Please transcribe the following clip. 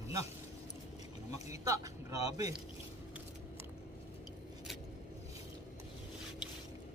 Na. Hindi ko na makita. Grabe.